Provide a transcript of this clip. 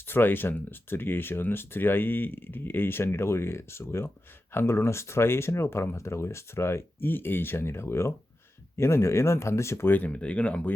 Striation, striation, striation이라고 이렇게 쓰고요. 한글로는 striation이라고 발음하더라고요. Striation이라고요. 얘는요, 얘는 반드시 보여야 됩니다. 이거는 안 보이면